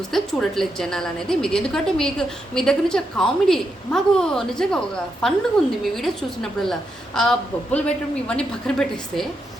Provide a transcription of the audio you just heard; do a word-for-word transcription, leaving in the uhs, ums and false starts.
చూస్తే చూడట్లేదు జనాలు అనేది మీది. ఎందుకంటే మీకు మీ దగ్గర నుంచి ఆ కామెడీ మాకు నిజంగా ఒక ఫన్గా ఉంది మీ వీడియోస్ చూసినప్పుడల్లా. ఆ బొబ్బులు పెట్టడం ఇవన్నీ పక్కన పెట్టేస్తే.